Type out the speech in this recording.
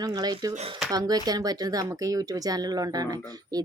നിങ്ങളായിട്ട് പങ്കുവെക്കാനും പറ്റുന്നത് നമുക്ക് ഈ യൂട്യൂബ് ചാനലുള്ളതുകൊണ്ടാണ്.